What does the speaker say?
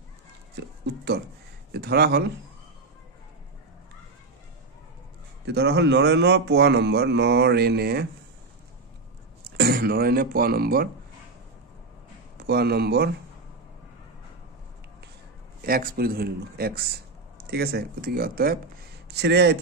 উত্তৰ ধৰা হ'ল নৰেনৰ পোৱা নম্বৰ, নৰেনে পোৱা নম্বৰ এক্স বুলি ধৰি ল'লোঁ, এক্স, ঠিক আছে। গতিকে অতএব শ্ৰেয়া।